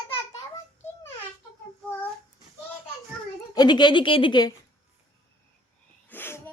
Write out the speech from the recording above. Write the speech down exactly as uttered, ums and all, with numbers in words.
এদিকে এদিকে এদিকে।